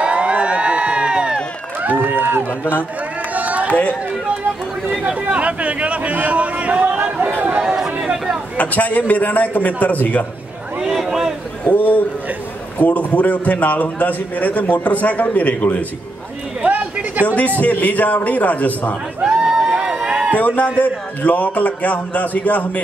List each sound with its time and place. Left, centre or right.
0.0 s crowd: right
1.8 s a sound: right
3.3 s run: right
3.6 s speech: left
5.3 s speech: right
7.6 s speech: centre
8.5 s a man's voice: left
10.8 s a sound: centre
11.6 s a man's voice: left
16.6 s a sound: right
17.6 s a man's voice: left
19.2 s crowd: centre
20.3 s a man's voice: left